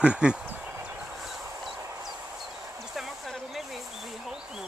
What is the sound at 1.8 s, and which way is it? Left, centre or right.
Vehicle, right.